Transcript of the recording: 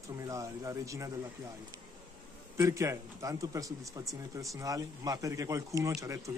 Melari, la regina dell'apiario. Perché? Tanto per soddisfazione personale, ma perché qualcuno ci ha detto che